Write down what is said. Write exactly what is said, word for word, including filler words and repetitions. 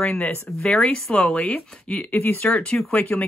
This very slowly. You, if you stir it too quick, you'll make